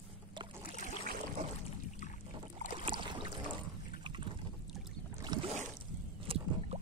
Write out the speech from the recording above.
(no speech)